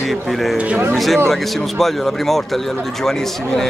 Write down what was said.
Mi sembra che, se non sbaglio, è la prima volta a livello di giovanissimi.